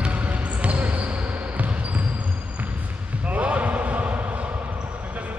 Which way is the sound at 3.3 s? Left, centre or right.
Right.